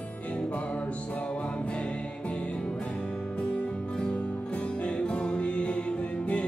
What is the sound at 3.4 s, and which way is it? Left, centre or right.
Music, left.